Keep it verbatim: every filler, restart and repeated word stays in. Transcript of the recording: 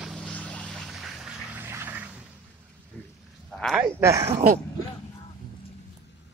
All right, now.